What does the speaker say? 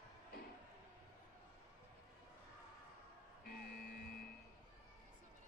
(no speech)